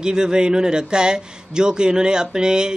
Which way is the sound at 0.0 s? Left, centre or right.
Centre.